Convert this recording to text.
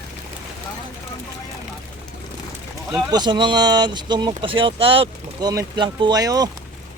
Doon po sa mga gustong magpa-shoutout, mag-comment lang po kayo.